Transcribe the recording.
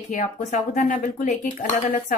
देखिए आपको साबूदाना बिल्कुल एक एक अलग अलग।